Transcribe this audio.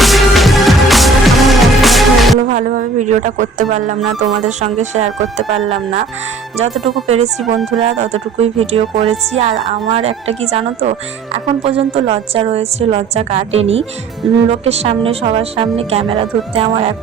এগুলো ভালোভাবে ভিডিওটা করতে পারলাম না, তোমাদের সঙ্গে শেয়ার করতে পারলাম না। যতটুকু পেরেছি বন্ধুরা ততটুকুই ভিডিও করেছি। আর আমার একটা কি জানো তো, এখন পর্যন্ত লজ্জা রয়েছে, লজ্জা কাটেনি। লোকের সামনে সবার সামনে ক্যামেরা ধরতে আমার।